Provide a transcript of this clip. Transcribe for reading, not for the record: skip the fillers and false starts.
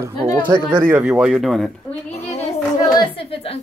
We'll take a video of you while you're doing it. We need you to tell us if it's